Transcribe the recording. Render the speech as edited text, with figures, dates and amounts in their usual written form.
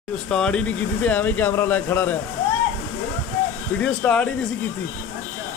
Start ای نہیں کیتی تے ایویں ای کیمرہ لے کے کھڑا رہیا۔ ویڈیو سٹارٹ ای نہیں سی کیتی۔